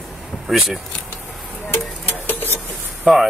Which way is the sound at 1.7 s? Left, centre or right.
Left.